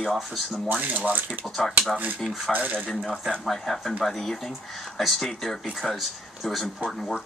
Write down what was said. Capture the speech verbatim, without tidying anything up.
The office in the morning. A lot of people talked about me being fired. I didn't know if that might happen by the evening. I stayed there because there was important work.